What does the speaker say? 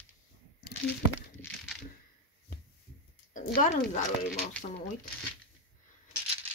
Doar în zaruri o să mă uit.